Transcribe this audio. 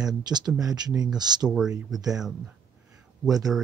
And just imagining a story with them, whether